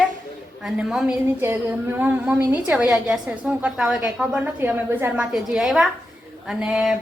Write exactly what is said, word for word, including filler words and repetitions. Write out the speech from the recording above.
અને મમ્મી નીચે મમ્મી નીચે વયા ગયા છે, શું કરતા હોય કઈ ખબર નથી. અમે બજારમાંથી હજી આવ્યા અને.